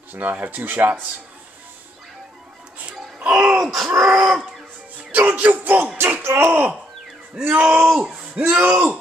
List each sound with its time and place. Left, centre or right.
0.1 s speech: right
2.9 s a sound: centre
3.5 s speech: centre
5.1 s speech: right
6.2 s speech: right
7.4 s speech: right
7.7 s speech: right